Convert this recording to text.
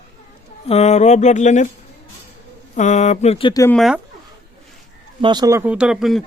র ব্লাড লাইনের আপনার কেটিএম মায়া, মাশাআল্লাহ কবুতর আপনি।